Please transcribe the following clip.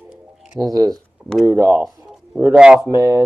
This is Rudolph. Rudolph, man.